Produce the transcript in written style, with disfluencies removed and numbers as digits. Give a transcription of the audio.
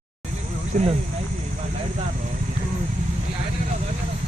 చిన్న.